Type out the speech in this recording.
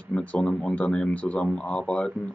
Mit so einem Unternehmen zusammenarbeiten.